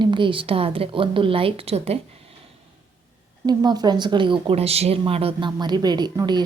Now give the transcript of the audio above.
ನಿಮಗೆ ಇಷ್ಟ ಆದರೆ ಒಂದು ಲೈಕ್ ಜೊತೆ ನಿಮ್ಮ ಫ್ರೆಂಡ್ಸ್ಗಳಿಗೂ ಕೂಡ ಶೇರ್ ಮಾಡೋದನ್ನ ಮರಿಬೇಡಿ. ನೋಡಿ.